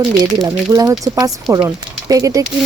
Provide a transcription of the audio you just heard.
দিয়ে দিলাম। এগুলা হচ্ছে পাঁচফোড়ন, প্যাকেটে।